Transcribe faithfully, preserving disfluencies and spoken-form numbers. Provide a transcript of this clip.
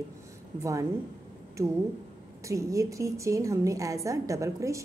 One two three, ये three chain हमने as a double crochet.